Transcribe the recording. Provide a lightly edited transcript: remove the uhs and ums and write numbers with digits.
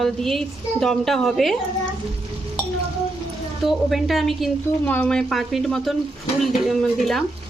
দিয়েই দমটা হবে। তো ওভেনটা আমি কিন্তু মানে 5 মিনিট মতন ফুল দিলাম।